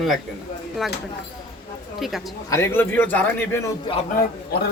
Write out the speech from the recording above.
লাগবে না। লাগবে না, ঠিক আছে। আর এগুলো ভিডিও যারা নেবেন আপনারা অর্ডার।